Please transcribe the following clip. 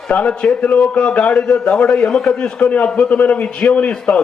తన చేతిలో ఒక గాడిద దవడ ఎముక తీసుకొని అద్భుతమైన విజయముని ఇస్తా.